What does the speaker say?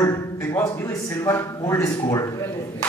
Because new is silver, old is gold.